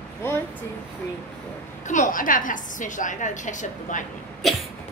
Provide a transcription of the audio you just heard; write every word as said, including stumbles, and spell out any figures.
One, two, three, four. Come on, I gotta pass this finish line. I gotta catch up the lightning.